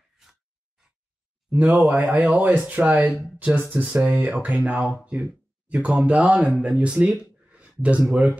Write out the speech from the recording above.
No, I always try just to say, okay, now you calm down and then you sleep. It doesn't work.